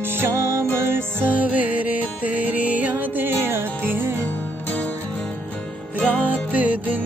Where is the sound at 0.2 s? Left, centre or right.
Right.